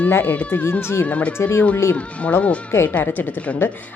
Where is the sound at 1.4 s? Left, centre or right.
Left.